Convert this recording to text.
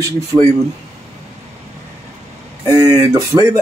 Flavored. And the flavor